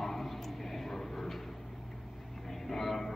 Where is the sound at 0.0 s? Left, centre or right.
Centre.